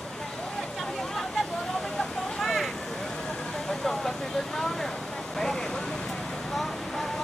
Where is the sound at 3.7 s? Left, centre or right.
Centre.